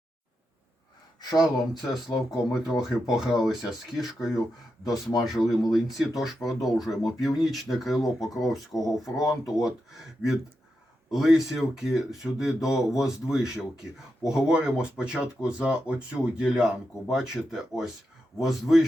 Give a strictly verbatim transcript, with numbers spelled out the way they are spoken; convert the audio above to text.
Шалом, це Славко. Ми трохи погралися з кішкою, досмажили млинці, тож продовжуємо. Північне крило Покровського фронту, от від Лисівки сюди до Воздвижівки. Поговоримо спочатку за оцю ділянку. Бачите, ось Воздвиж.